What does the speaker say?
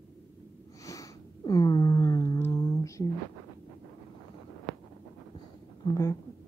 Back.